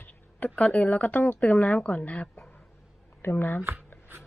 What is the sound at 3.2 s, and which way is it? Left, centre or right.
Speech, left.